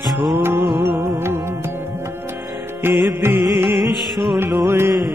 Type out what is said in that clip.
এ বিশ্ব লয়ে।